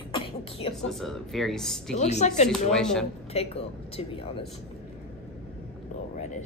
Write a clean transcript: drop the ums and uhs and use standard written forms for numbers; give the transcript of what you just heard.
Thank you. This is a very sticky It looks like situation. A normal pickle, to be honest. A little reddish.